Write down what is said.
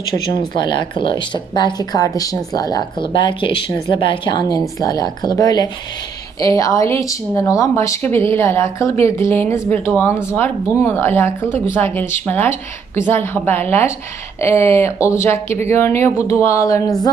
Çocuğunuzla alakalı, işte belki kardeşinizle alakalı, belki eşinizle, belki annenizle alakalı, böyle aile içinden olan başka biriyle alakalı bir dileğiniz, bir duanız var. Bununla alakalı da güzel gelişmeler, güzel haberler olacak gibi görünüyor. Bu dualarınızın.